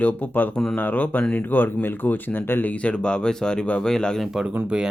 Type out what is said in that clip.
లోపు 11:30 12ంటికి వాడికి మెలకు వచ్చిందంటే లెగిసాడు. బాబాయ్ సారీ బాబాయ్, ఇలాగ నేను పడుకుని పోయాను.